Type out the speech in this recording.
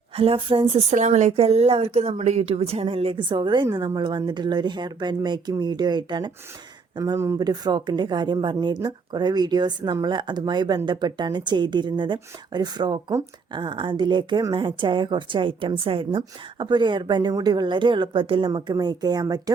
Hello friends, അസ്സലാമു അലൈക്കും. എല്ലാവർക്കും നമ്മുടെ യൂട്യൂബ് ചാനലിലേക്ക് സ്വാഗതം. ഇന്ന് നമ്മൾ വന്നിട്ടുള്ള ഒരു hair band making video ആയിട്ടാണ്. നമ്മൾ മുമ്പൊരു ഫ്രോക്കിന്റെ കാര്യം പറഞ്ഞിരുന്നു. കുറേ വീഡിയോസ് നമ്മൾ അതുമായി ബന്ധപ്പെട്ടാണ് ചെയ്തിരുന്നത്. ഒരു ഫ്രോക്കും അതിലേക്ക് മാച്ചായ കുറച്ച് ഐറ്റംസ് ആയിരുന്നു. അപ്പോൾ ഒരു ഹെയർ ബാൻഡും കൂടി വളരെ എളുപ്പത്തിൽ നമുക്ക് മേക്ക് ചെയ്യാൻ പറ്റും.